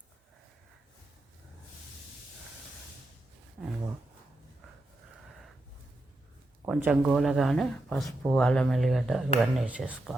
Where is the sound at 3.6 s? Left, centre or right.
Centre.